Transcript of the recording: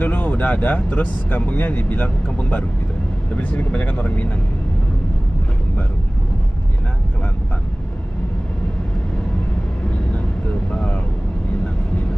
Dulu udah ada, terus kampungnya dibilang Kampung Baru gitu. Tapi di sini kebanyakan orang Minang ya. Kampung Baru. Minang Kelantan. Minangkabau, Minang.